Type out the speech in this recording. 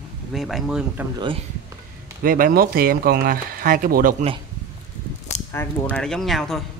V70 150. V71 thì em còn hai cái bộ đục này. Hai cái bộ này nó giống nhau thôi.